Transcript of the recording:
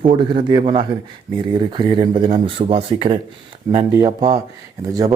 போடுகிற தேவனாக நீர் இருக்கிறீர் என்பதை நான் விசுவாசிக்கிறேன். நன்றி அப்பா. இந்த ஜெப.